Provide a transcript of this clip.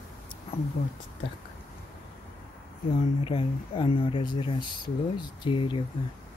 Вот так. И оно разрослось, дерево.